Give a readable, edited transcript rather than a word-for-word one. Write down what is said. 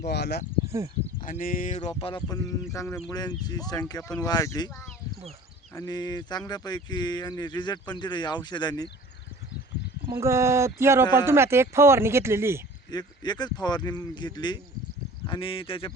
आला आणि रोपाला पण चांगल्या मुळ्यांची संख्या पण वाढली आणि चांगल्यापैकी आणि रिझल्ट पण दिलं या औषधाने. मग या रोपाला तुम्ही आता एक फवारणी घेतलेली आहे. एकच फवारणी घेतली आणि त्याच्या.